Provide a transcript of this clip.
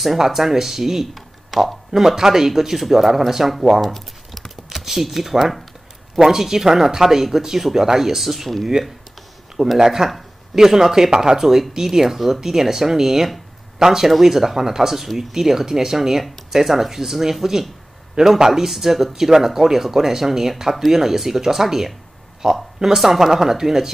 深化战略协议。好，那么它的一个技术表达的话呢，像广汽集团呢，它的一个技术表达也是属于，我们来看列数呢，可以把它作为低点和低点的相连。当前的位置的话呢，它是属于低点和低点相连，在这样的趋势支撑线附近。然后把历史这个阶段的高点和高点相连，它对应的也是一个交叉点。好，那么上方的话呢，对应的。